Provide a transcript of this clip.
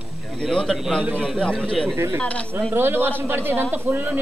ఇది లోతట్టు ప్రాంతంలో ఉంది, అప్పు చేయాలి. 2 రోజులు వర్షం పడితే ఇదంతా ఫుల్.